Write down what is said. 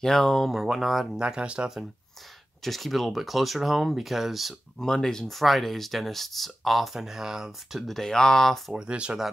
Yelm or whatnot and that kind of stuff, and just keep it a little bit closer to home, because Mondays and Fridays dentists often have the day off or this or that.